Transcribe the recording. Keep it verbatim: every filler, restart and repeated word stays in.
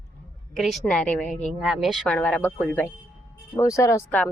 કૃષ્ણા રિવેડિંગ, હા, મેસવાણ વાળા બકુલભાઈ, બહુ સરસ કામ.